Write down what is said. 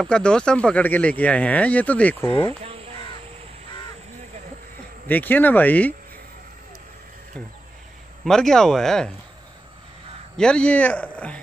आपका दोस्त हम पकड़ के लेके आए हैं, ये तो देखो, देखिए ना भाई, मर गया हुआ है यार ये।